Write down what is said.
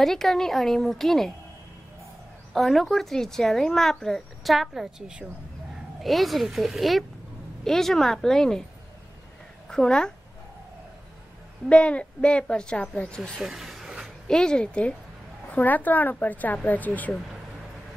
પરિકરની અણી મૂકીને અનુકૂળ ત્રિજ્યા લઈ ચાપ રચીશું. એ જ રીતે એ જ માપ લઈને ખૂણા 2 પર ચાપ રચીશું. એ જ રીતે ખૂણા 3 પર ચાપ રચીશું.